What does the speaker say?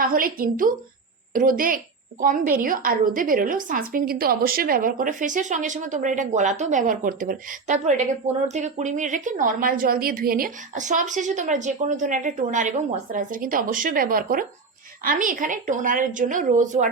তাহলে কিন্তু রোদে কম বেরিও, আর রোদে বেরোলেও সানস্ক্রিন কিন্তু অবশ্যই ব্যবহার করো। ফেসের সঙ্গে সঙ্গে তোমরা এটা গলাতেও ব্যবহার করতে পারো। তারপর এটাকে 15 থেকে 20 মিনিট রেখে নর্মাল জল দিয়ে ধুয়ে নিও। আর সব শেষে তোমরা যে কোনো ধরনের একটা টোনার এবং ময়শ্চারাইজার কিন্তু অবশ্যই ব্যবহার করো। আমি এখানে টোনারের জন্য রোজ ওয়াটার।